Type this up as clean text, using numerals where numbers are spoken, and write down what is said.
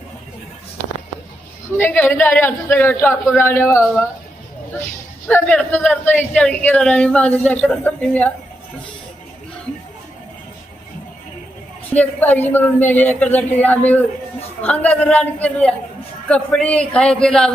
मी घरी दारी असं सगळं टाकून आले बाबा. मी घरचं जरचा विचार केला नाही माझ्या लेकरासाठी. मी लेक पाहिजे म्हणून मी लेकरासाठी आम्ही अंगात रान केली, कपडे खाय केला.